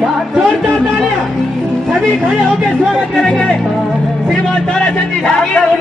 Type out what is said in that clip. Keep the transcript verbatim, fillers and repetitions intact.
जोरदार तालियां, सभी खड़े होकर स्वागत करेंगे श्रीमान ताराचंद जी जांगिड़।